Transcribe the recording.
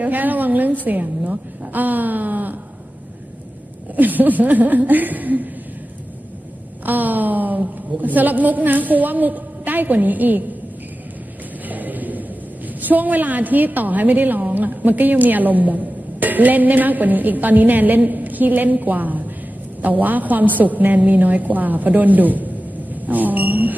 แค่ระวังเรื่องเสียงเนาะ สำหรับมุกนะครูว่ามุกได้กว่านี้อีก ช่วงเวลาที่ต่อให้ไม่ได้ร้องอ่ะมันก็ยังมีอารมณ์แบบเล่นได้มากกว่านี้อีกตอนนี้แนนเล่นที่เล่นกว่า แต่ว่าความสุขแนนมีน้อยกว่าเพราะโดนดุ อ๋อ